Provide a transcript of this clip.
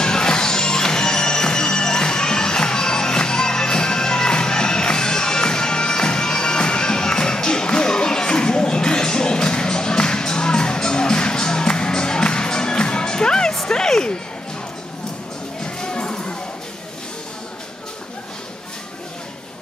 Guys, stay!